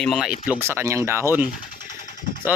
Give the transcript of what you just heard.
May mga itlog sa kanyang dahon. So